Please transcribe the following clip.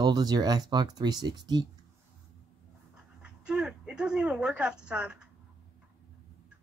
Old is your Xbox 360? Dude, it doesn't even work half the time.